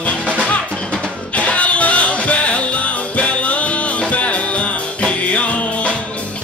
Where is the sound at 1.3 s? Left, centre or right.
Left.